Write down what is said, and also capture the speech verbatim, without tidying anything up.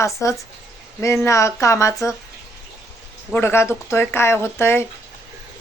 असंच मी ना कामाचं गुडघा दुखतोय, काय होतंय.